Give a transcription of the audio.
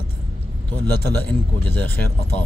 तो अल्लाह ताला इनको जज़ाय खैर अता।